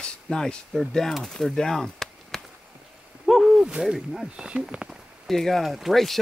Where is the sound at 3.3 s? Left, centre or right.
Centre.